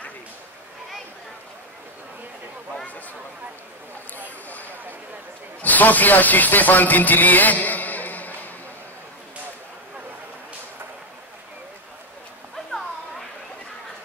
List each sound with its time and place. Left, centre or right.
5.6 s speech: left